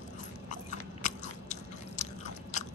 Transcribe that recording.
(no speech)